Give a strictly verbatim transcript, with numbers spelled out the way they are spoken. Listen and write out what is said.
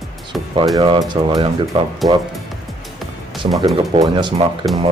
Supaya jala yang kita buat semakin ke bawahnya semakin.